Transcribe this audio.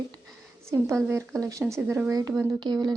Simple wear collections. ಇದರ wait ಬಂದು ಕೇವಲ.